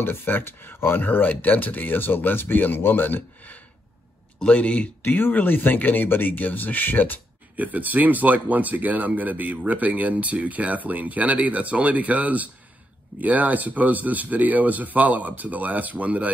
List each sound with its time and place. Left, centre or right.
0.0 s speech: left
4.4 s speech: left
5.0 s speech: left
7.5 s speech: right